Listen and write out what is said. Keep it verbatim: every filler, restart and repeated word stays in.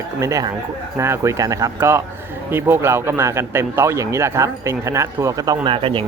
ไม่ได้หันหน้าคุยกันนะครับ ก็นี่พวกเราก็มากันเต็มโต๊ะอย่างนี้แหละครับ เป็นคณะทัวร์ก็ต้องมากันอย่าง